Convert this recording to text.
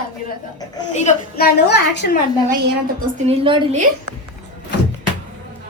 ಇರೋ, ನಾನು ಆಕ್ಷನ್ ಮಾಡ್ದಲ್ಲ, ಏನಂತ ತೋರಿಸ್ತೀನಿ ಇಲ್ಲಿ ನೋಡಿಲಿ.